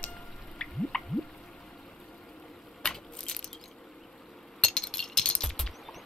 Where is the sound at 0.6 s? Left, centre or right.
Centre.